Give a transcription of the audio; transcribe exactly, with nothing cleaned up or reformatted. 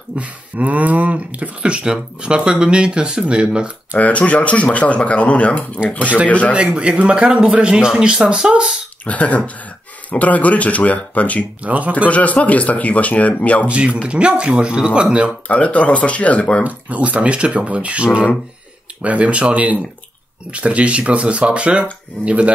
Mmm, to faktycznie. W smaku jakby mniej intensywny jednak. E, czuć, ale czuć maślaność makaronu, nie? Jak to się Właśnie tak jakby, bierze. jakby, jakby makaron był wyraźniejszy No. niż sam sos. No trochę goryczy czuję, powiem ci. No, smakuje Tylko że smak jest taki właśnie miałki. Dziwny, taki miałki właśnie, dokładnie. Ale trochę ostrości jest, nie powiem. No, usta mnie szczypią, powiem ci szczerze. Mm. Bo ja wiem, czy on jest czterdzieści procent słabszy. Nie wydaje.